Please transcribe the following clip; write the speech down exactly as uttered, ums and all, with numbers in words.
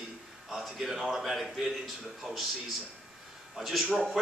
Uh, to get an automatic bid into the postseason. Uh, just real quick.